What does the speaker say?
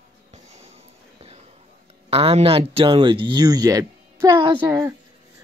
I'm not done with you yet, Bowser.